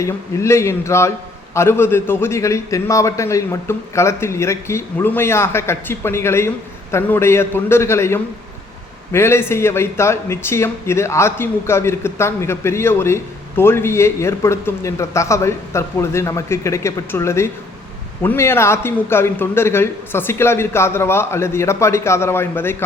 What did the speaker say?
இல்லை என்றால் 60 தொகுதிகளில் தென் மாவட்டங்களில் மட்டும் களத்தில் இறக்கி முழுமையாக கட்சி பணிகளையும் தன்னுடைய தொண்டர்களையும் வேலை செய்ய வைத்தால் நிச்சயம் இது அதிமுகவிற்குத்தான் மிகப்பெரிய ஒரு தோல்வியை ஏற்படுத்தும் என்ற தகவல் தற்பொழுது நமக்கு கிடைக்கப்பெற்றுள்ளது. உண்மையான அதிமுகவின் தொண்டர்கள் சசிகலாவிற்கு ஆதரவா அல்லது எடப்பாடிக்கு ஆதரவா என்பதை.